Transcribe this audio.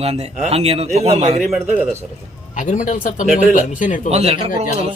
ಅಂದೆ ಹಂಗೆ ಏನಾದ್ರು ಇಲ್ಲ, ನಮ್ಮ ಅಗ್ರಿಮೆಂಟ್ದಾಗ ಅದ ಸರ್ ಅದು. ಅಗ್ರಿಮೆಂಟ್ ಅಲ್ಲಿ ಸರ್, ತಮಗೆ ಪರ್ಮಿಷನ್ ಇರ್ತದೆ. ಒಂದು ಲೆಟರ್ ಕೊಡ್ಬೋದಲ್ಲ?